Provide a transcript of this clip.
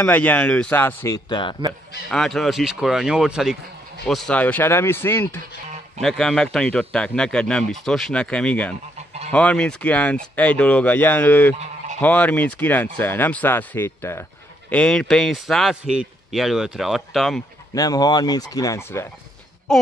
Nem egyenlő 107-tel. Általános iskola 8. osztályos elemi szint. Nekem megtanították, neked nem biztos, nekem igen. 39, egy dolog egyenlő 39-el, nem 107-tel. Én pénzt 107 jelöltre adtam, nem 39-re.